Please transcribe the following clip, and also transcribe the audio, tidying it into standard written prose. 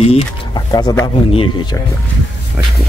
E a casa da Vaninha, gente, aqui, ó. Aqui.